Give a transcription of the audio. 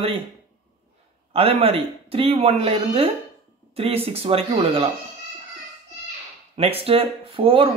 அதே மாதிரி 3 1ல இருந்து 3 6 வரைக்கும் விழுகலாம். நெக்ஸ்ட்டு 4.